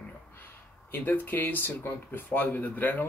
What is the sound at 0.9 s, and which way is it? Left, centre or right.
Speech, left.